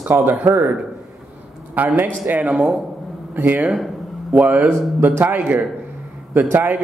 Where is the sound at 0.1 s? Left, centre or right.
Right.